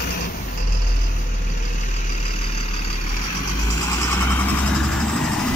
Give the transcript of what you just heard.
(no speech)